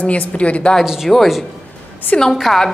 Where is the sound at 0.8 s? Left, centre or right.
Centre.